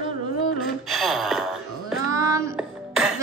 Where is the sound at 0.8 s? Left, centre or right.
Centre.